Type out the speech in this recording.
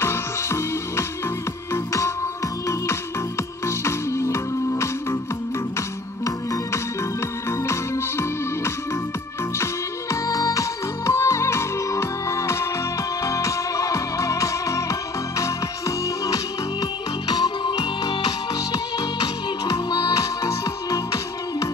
时光一逝永不回，往事只能回味。忆童年时竹马青。